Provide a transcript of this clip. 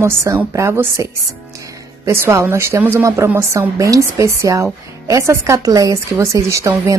Promoção para vocês. Pessoal, nós temos uma promoção bem especial. Essas catleias que vocês estão vendo